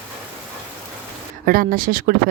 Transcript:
রান্না শেষ করে।